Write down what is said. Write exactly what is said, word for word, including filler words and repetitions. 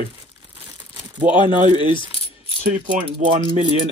What I know is two point one million.